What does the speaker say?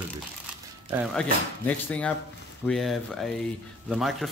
Okay, next thing up, we have the micro.